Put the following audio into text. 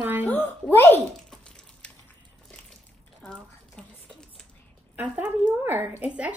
Wait! Oh, I thought you are. It's actually.